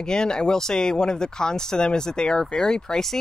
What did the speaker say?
Again, I will say one of the cons to them is that they are very pricey.